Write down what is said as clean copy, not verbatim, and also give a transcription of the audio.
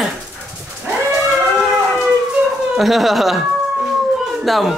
Nou,